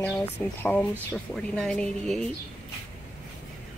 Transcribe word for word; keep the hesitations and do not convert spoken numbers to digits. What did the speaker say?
Now some palms for forty-nine eighty-eight.